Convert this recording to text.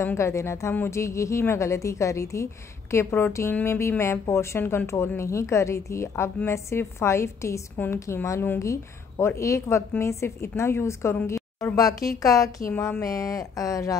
कर देना था। मुझे यही मैं गलती कर रही थी कि प्रोटीन में भी मैं पोर्शन कंट्रोल नहीं कर रही थी। अब मैं सिर्फ 5 टीस्पून कीमा लूँगी और एक वक्त में सिर्फ इतना यूज़ करूँगी और बाकी का कीमा मैं।